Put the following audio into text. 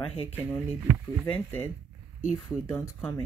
Right here can only be prevented if we don't come.